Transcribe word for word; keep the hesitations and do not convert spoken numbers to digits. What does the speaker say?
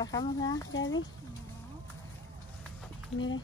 Bajamos, ¿verdad? Ya vi. Mire.